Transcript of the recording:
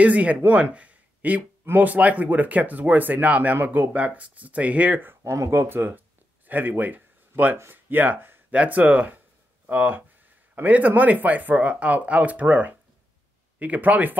Izzy had won, he most likely would have kept his word and say, nah, man, I'm going to go back, stay here, or I'm going to go up to heavyweight. But, yeah, that's a, I mean, it's a money fight for Alex Pereira. He could probably